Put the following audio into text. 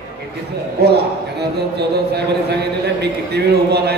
बोला. जनार्दन चौधरी साहेबांनी सांगितलेलं आहे, मी किती वेळ उभा राहिलो.